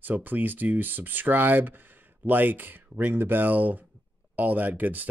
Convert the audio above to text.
So please do subscribe, like, ring the bell, all that good stuff.